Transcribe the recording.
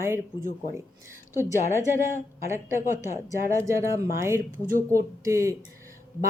মায়ের পুজো করে। তো যারা যারা, আর একটা কথা, যারা যারা মায়ের পুজো করতে বা।